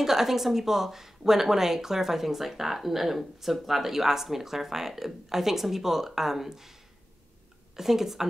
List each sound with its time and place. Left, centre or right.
0.0 s speech: centre
7.7 s speech: centre